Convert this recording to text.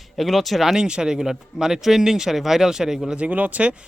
এগুলো হচ্ছে রানিং শাড়ি, এগুলো মানে ট্রেন্ডিং শাড়ি, ভাইরাল শাড়ি এগুলো, যেগুলো হচ্ছে।